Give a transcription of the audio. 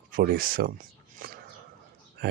পরিশ্রম।